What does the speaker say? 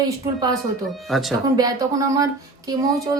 স্টুল pass হতো। আচ্ছা। তখন আমার কেমো।